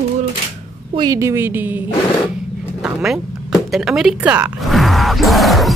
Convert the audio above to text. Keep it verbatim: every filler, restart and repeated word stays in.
Widih widih. Tameng Captain America.